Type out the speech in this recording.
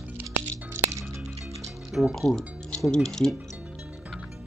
On trouve celui-ci.